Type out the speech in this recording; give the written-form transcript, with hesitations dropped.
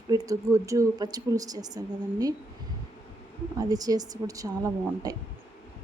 వీటితో గుజ్జు పచ్చి పులుసు చేస్తారు కదండి, అది చేస్తే కూడా చాలా బాగుంటాయి.